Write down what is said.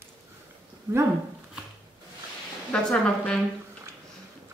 Yum. That's our mukbang.